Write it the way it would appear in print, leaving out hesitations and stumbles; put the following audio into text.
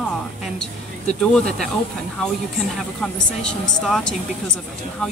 are and the door that they open, how you can have a conversation starting because of it, and how